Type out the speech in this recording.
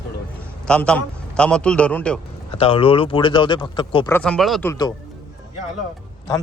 थांब थांब थांब अतुल, धरून ठेव. आता हळूहळू पुढे जाऊ दे, फक्त कोपरा सांभाळ अतुल तो. थांब.